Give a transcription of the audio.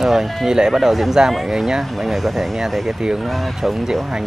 Rồi, nghi lễ bắt đầu diễn ra mọi người nhá. Mọi người có thể nghe thấy cái tiếng trống diễu hành.